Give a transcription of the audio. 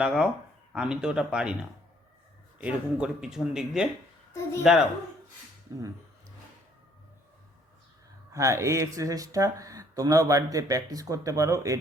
লাগাও, আমি তো ওটা পারি না। এরকম করে পিছন দিক দিয়ে দাঁড়াও। হ্যাঁ, এই এক্সারসাইজটা তোমরাও বাড়িতে প্র্যাকটিস করতে পারো।